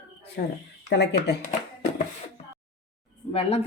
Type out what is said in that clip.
ശരി, തിളക്കട്ടെ. വെള്ളം.